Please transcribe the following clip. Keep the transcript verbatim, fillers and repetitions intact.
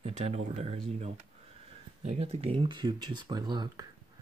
Nintendo over there, as you know. I got the GameCube just by luck.